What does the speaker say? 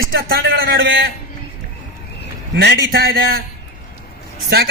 ತಂಡಗಳ ನಡುವೆ ನಡೀತಾ ಇದೆ.